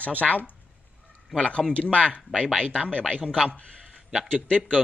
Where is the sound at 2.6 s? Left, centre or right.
Right.